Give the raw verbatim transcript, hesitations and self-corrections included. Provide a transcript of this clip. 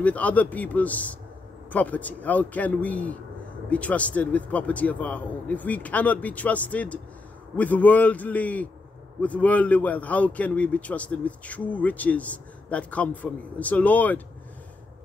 With other people's property, how can we be trusted with property of our own? If we cannot be trusted with worldly, with worldly wealth, how can we be trusted with true riches that come from you? And so, Lord,